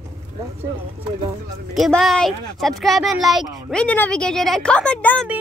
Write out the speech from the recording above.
That's it. Say bye. Goodbye. Subscribe and like, ring the notification and comment down below.